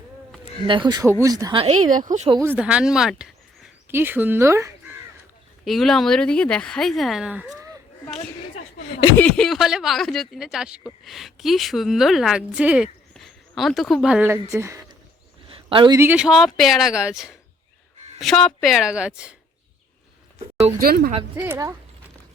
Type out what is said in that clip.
দেখো সবুজ ধান, এই দেখো সবুজ ধান মাঠ, কি সুন্দর। এগুলো আমাদের ওদিকে দেখাই যায় না। এই বলে বাঘা যতীনে চাষ কর, কি সুন্দর লাগছে, আমার তো খুব ভালো লাগছে। আর ওইদিকে সব পেয়ারা গাছ, সব পেয়ারা গাছ। লোকজন ভাবছে এরা।